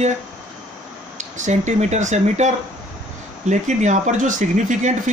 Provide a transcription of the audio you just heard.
है, सेंटीमीटर से मीटर। लेकिन यहाँ पर जो सिग्निफिकेंट